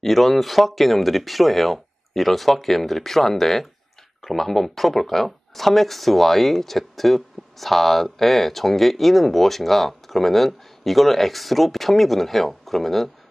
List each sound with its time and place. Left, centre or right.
0.0 s speech: centre